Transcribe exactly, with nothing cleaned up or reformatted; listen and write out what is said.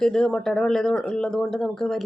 ഇത് മുട്ടയുടെ വെള്ള ഉള്ളത് കൊണ്ട് നമുക്ക് വലിയ.